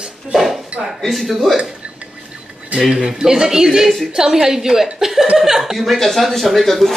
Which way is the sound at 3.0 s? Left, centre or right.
Centre.